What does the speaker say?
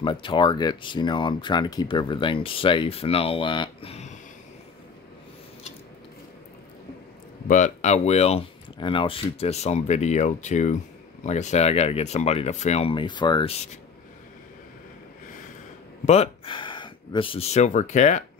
My targets, you know, I'm trying to keep everything safe and all that. But I will, and I'll shoot this on video too. Like I said, I got to get somebody to film me first. But this is Silvercat.